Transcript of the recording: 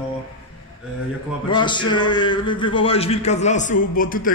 Jakuba Właśnie wywołałeś wilka z lasu, bo tutaj.